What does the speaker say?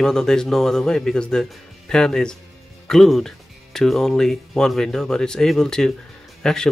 Even though there's no other way because the pen is glued to only one window, but it's able to actually.